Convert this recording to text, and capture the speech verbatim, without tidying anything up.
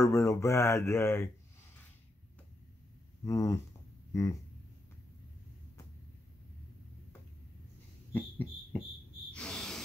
Been a bad day. Hmm. Hmm.